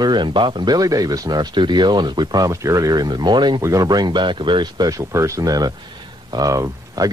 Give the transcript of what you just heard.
And Bop and Billy Davis in our studio, and as we promised you earlier in the morning, we're going to bring back a very special person and I